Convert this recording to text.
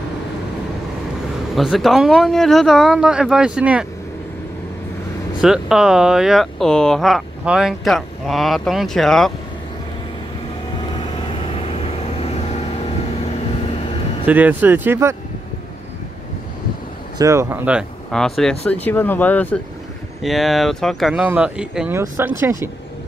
我是公共列车长的110年12月5号，花园港华东桥，10点47分，15号对，好，10点47分584，耶，我超感动的，ENU 3000型。